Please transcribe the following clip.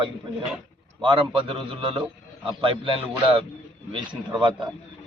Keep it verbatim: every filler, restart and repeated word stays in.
పగిలిపోయినాయో వారం పది రోజులలో ఆ పైప్ లైన్లు కూడా వేసిన తర్వాత.